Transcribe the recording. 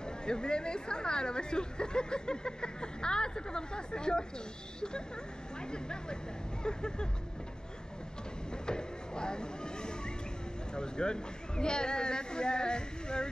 Eu virei meio Samara, mas tudo. Ah, seu cabelo tá solto. Why is it bent like that? That was good? Yes, that was good. Very.